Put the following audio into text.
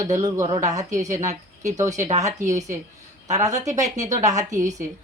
দেলুর ঘরও ডাহাতি হয়েছে না কি তো হয়েছে, ডাহাতি হয়েছে, তারা যাতে বাইত নিয়ে তো ডাহাতি হয়েছে।